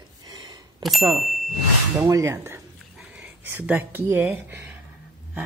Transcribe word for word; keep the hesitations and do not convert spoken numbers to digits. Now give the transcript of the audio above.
Pessoal, dá uma olhada. Isso daqui é